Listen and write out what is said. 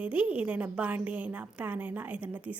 ఏదైనా బాండి అయినా ప్యాన్ అయినా ఏదైనా.